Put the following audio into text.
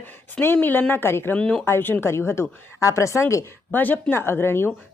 સ્નેહ મિલનના કાર્યક્રમનું આયોજન કર્યું હતું. આ પ્રસંગે ભાજપના અગ્રણીઓ.